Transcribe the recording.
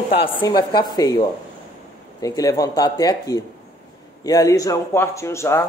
Tá assim vai ficar feio, ó. Tem que levantar até aqui. E ali já é um quartinho já.